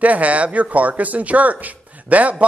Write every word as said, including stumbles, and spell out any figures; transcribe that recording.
to have your carcass in church. That